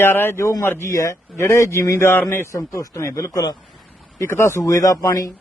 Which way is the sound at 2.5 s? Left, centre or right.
Left.